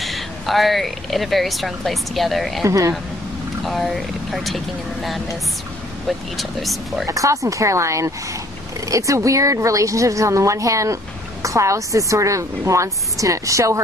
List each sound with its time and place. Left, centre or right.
0.0 s speech: centre
2.6 s a woman's voice: right
3.6 s speech: centre
6.0 s speech: centre
7.1 s a woman's voice: right